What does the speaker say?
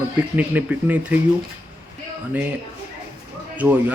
પિકનિકની picnic થઈ ગયું. અને જો.